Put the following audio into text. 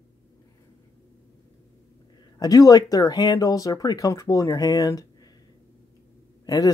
I do like their handles. They're pretty comfortable in your hand. And it